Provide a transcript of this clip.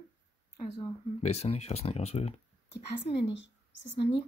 Also, Weißt du nicht? Hast du nicht ausprobiert? Die passen mir nicht. Es ist noch nie.